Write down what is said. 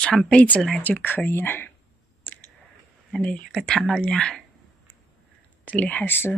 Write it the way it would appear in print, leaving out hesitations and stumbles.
穿被子来就可以了。那里有个唐老鸭，这里还是。